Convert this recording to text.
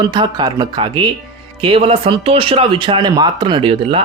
ಅಂತಹ ಕಾರಣಕ್ಕಾಗಿ ಕೇವಲ ಸಂತೋಷ್ ರಾವ್ ವಿಚಾರಣೆ ಮಾತ್ರ ನಡೆಯೋದಿಲ್ಲ.